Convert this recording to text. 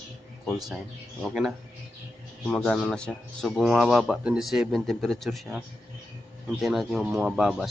Call sign. Okay na. Gumagana na siya. So bumababa, 27 temperature siya. Hintayin natin yung bumababa.